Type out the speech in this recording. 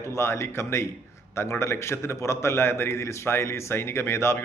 അലി ഖംനൈ തങ്ങളുടെ ലക്ഷ്യത്തിന് പുറത്തല്ല എന്ന രീതിയിൽ ഇസ്രായേലി സൈനിക മേധാവി.